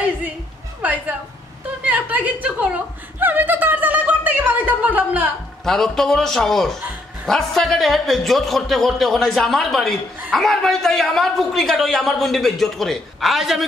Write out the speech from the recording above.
আইছি। ভাইসাব, তুমি একটা কিচ্ছু করো, আমি তো তার জ্বালায় ঘর থাকি বারইতাম পারলাম না। তার অত বড় সাহস, রাস্তাঘাটে হে বেইজ্জত করতে করতে অখন আইছে আমার বাড়িত, আমার বাড়িত আই আমার পুকরি ঘাটো আই আমার বইনরে বেইজ্জত করে। আইজ আমি